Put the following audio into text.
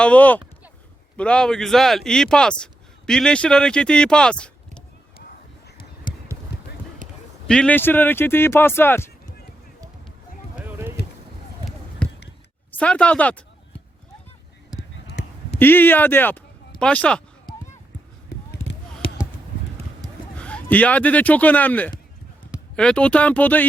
Bravo. Bravo, güzel. İyi pas. Birleştir hareketi, iyi pas. Birleştir hareketi, iyi pas ver. Sert aldat. İyi iade yap. Başla. İade de çok önemli. Evet, o tempoda.